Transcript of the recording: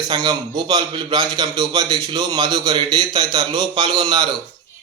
సంఘం Bhupalpally branch committee ఉపాధ్యక్షులు మధుకర్ రెడ్డి తదితరులు పాల్గొన్నారు.